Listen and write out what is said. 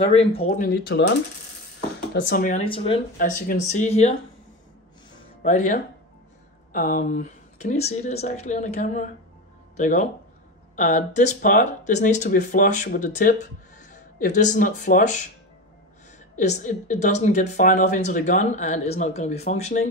Very important, you need to learn. That's something I need to learn. As you can see here, right here. Can you see this actually on the camera? There you go. This part, this needs to be flush with the tip. If this is not flush, it doesn't get far enough into the gun and it's not going to be functioning.